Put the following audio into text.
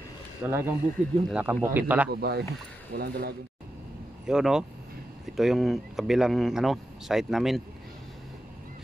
Dalagang bukid yun. Dalagang bukid pala. Babae. Walang dalagang. Yun oh. Ito yung kabilang ano, site namin.